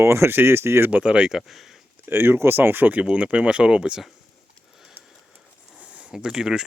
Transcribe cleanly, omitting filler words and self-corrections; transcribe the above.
Вона ще є і є батарейка. Юрко сам в шокі був, не пойме, що робиться. Такі дрючки.